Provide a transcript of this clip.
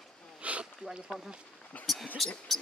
ជួយឲ្យផត។